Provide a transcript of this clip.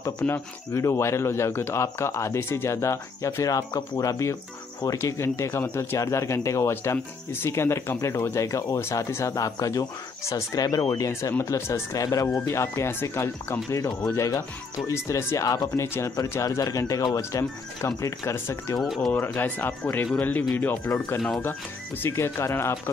अपना video viral हो जाओगे तो आपका आधे से ज़्यादा या फिर आपका पूरा भी 4K घंटे का मतलब 4000 घंटे का वॉच टाइम इसी के अंदर कंप्लीट हो जाएगा। और साथ ही साथ आपका जो सब्सक्राइबर ऑडियंस है मतलब सब्सक्राइबर है वो भी आपके यहाँ से कंप्लीट हो जाएगा। तो इस तरह से आप अपने चैनल पर 4000 घंटे का watch time complete कर सकते हो। और गाइस आपको regularly video upload करना होगा, उसी के कारण आपका।